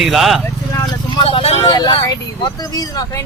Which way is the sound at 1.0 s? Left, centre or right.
Left.